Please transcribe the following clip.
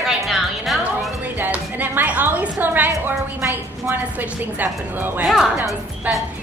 Right now, you know? It totally does. And it might always feel right, or we might want to switch things up in a little while. Yeah. Who knows? But